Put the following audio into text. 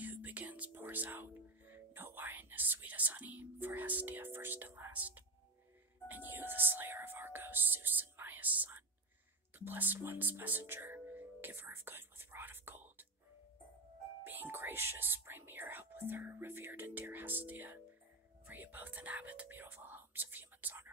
Who begins pours out no wine as sweet as honey for Hestia first and last. And you, the slayer of Argos, Zeus and Maia's son, the blessed one's messenger, giver of good with rod of gold. Being gracious, bring me your help with her, revered and dear Hestia, for you both inhabit the beautiful homes of humans on earth.